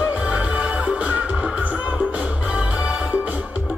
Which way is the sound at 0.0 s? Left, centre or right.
Right.